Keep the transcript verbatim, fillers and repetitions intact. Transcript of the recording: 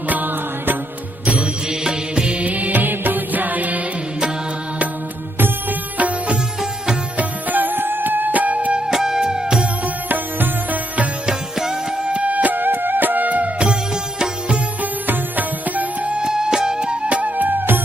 મારો જોજે રે બુઝાય ના.